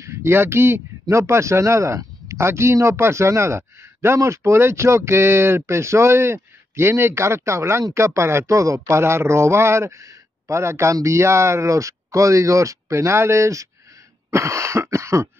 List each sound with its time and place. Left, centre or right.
0.1 s a man's voice: right